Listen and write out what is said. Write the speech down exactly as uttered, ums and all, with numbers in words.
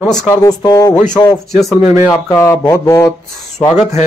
नमस्कार दोस्तों, voice of Jaisalmer में आपका बहुत बहुत स्वागत है।